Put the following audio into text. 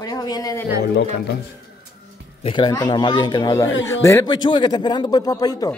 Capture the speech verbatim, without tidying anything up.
Por eso viene de la Oh, loca, entonces. Es que la gente normal dicen que no habla. Déjele pues, Chugue, que está esperando pues, papayito.